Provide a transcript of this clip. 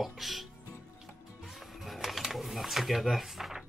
Box. Just putting that together.